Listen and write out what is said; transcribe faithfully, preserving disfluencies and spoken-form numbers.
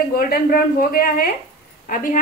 Golden brown हो गया है। अभी।